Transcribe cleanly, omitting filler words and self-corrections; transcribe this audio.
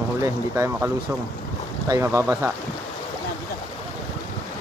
Huli, hindi tayo makalusong. Tayo mababasa.